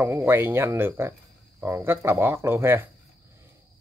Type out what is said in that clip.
Không quay nhanh được á, còn rất là bót luôn ha.